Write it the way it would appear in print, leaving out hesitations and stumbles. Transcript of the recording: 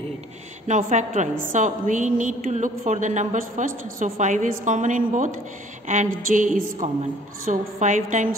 8. Now factorize. So we need to look for the numbers first. So 5 is common in both and j is common. So 5 times